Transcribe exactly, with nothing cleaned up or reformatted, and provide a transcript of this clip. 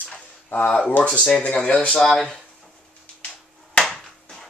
Uh, it works the same thing on the other side.